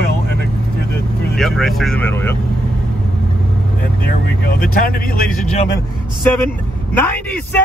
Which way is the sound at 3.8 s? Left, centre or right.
Left.